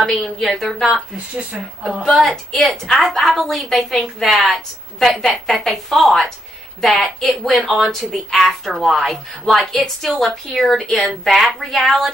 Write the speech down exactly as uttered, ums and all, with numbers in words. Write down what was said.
I mean, you know, they're not. It's just an awful. But it, I, I believe they think that, that, that, that they thought that it went on to the afterlife. Like it still appeared in that reality.